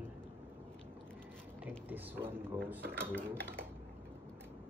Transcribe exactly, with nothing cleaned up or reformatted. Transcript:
I think this one goes to.